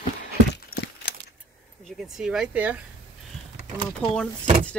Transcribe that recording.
As you can see right there, I'm going to pull one of the seats